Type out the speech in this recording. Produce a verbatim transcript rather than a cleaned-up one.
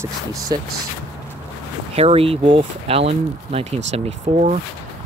sixty-six. Harry Wolf Allen, nineteen seventy-four.